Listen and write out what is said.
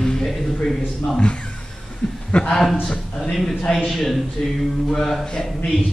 In the previous month, and an invitation to get meat.